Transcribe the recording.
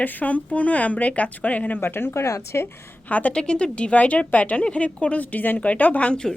সম্পূর্ণ আমরাই কাজ করা, এখানে বাটন করা আছে। হাতাটা কিন্তু ডিভাইডার প্যাটার্ন, এখানে কোরস ডিজাইন করা, এটাও ভাঙচুর।